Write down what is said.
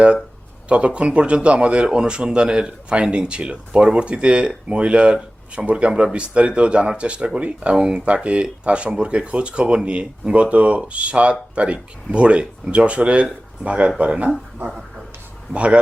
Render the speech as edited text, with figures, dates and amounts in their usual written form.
ততক্ষণ পর্যন্ত আমাদের অনুসন্ধানের ফাইন্ডিং ছিল। পরবর্তীতে মহিলার সম্পর্কে আমরা বিস্তারিত জানার চেষ্টা করি এবং তাকে তার সম্পর্কে খোঁজ খবর নিয়ে গত 7 তারিখ ভোরে যশোরের বাঘারপাড়া না?